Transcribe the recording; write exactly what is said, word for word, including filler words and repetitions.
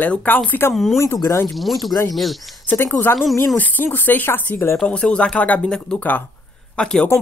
Galera, o carro fica muito grande, muito grande mesmo. Você tem que usar no mínimo cinco, seis chassi, galera, pra você usar aquela gabina do carro. Aqui, eu comprei.